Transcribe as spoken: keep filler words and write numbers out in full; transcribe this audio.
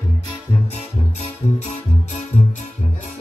(no speech)